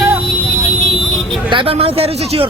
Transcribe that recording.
Driver মাল খেয়ে রয়েছে, শিওর।